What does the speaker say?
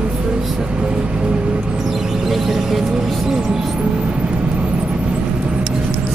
First, 네, 그렇게.